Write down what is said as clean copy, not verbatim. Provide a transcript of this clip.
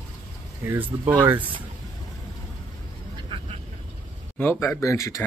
Here's the boys. Well, Adventure Time.